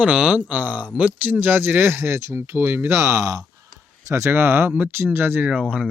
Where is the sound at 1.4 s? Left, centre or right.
Right.